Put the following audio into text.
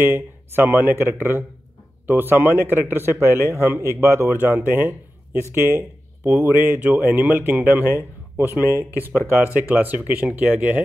सामान्य करेक्टर, तो सामान्य करेक्टर से पहले हम एक बात और जानते हैं, इसके पूरे जो एनिमल किंगडम है उसमें किस प्रकार से क्लासिफिकेशन किया गया है।